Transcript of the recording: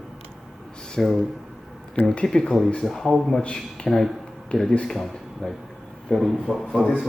So, typically, so how much can I get a discount? Like 30? For this.